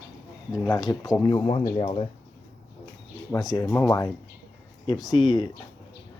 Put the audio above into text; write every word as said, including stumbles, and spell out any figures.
ยิ่งลักษณ์เฮ็ดผมอยู่บ่ทันได้แล้วเลย ว่าสิมาไหว้ เอฟ ซี.